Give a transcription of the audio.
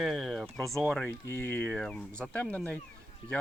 Прозорий і затемнений. Я